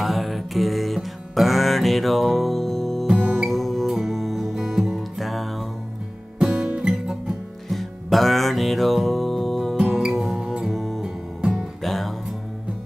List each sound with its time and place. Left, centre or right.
0.0 s music: centre
3.1 s music: centre
6.4 s music: centre
7.7 s music: centre